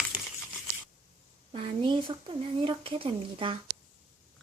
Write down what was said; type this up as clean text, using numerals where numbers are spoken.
많이 섞으면 이렇게 됩니다.